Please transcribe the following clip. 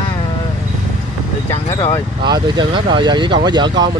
Từ trần hết rồi. Từ trần hết rồi, giờ chỉ còn có vợ con mình.